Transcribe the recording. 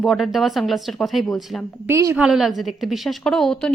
Border দেওয়া সানগ্লাসটার কথাই বলছিলাম। বেশ ভালো লাগছে দেখতে, বিশ্বাস করো। ও তো।